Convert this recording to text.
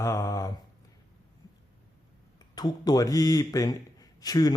ทุกตัวที่เป็นชื่อ